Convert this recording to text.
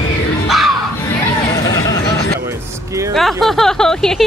That was scary. Oh,